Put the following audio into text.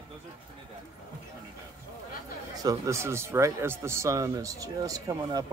So this is right as the sun is just coming up.